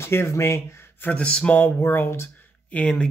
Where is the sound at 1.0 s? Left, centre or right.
Centre.